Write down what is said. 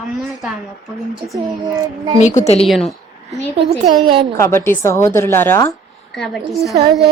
తమ్మును తాము అప్పగించుకుని మీకు తెలియను. మీకు తెలియను. కాబట్టి సహోదరులారా, కాబట్టి.